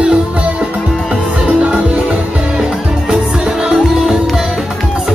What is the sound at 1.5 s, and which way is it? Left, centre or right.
Music, right.